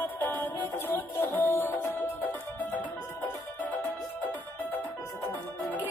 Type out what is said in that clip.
तावे चोट हो।